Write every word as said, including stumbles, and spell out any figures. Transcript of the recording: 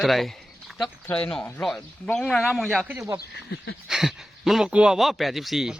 ท่าไหร่ จักเทรเนาะร้อยลงนะนะมองยาคือจะบ่ มันบ่กลัวบ่แปดสิบสี่